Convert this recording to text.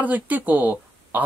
からといって、こう、